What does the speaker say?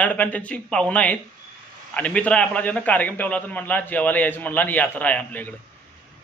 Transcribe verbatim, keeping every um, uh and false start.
Pan त्यांची पाहुणं आहेत आणि मित्र आहे आपला, ज्यांना कार्यक्रम ठेवला तर म्हणला जेवायला यायचं म्हणला आणि यात्रा आहे आपल्या इकडे.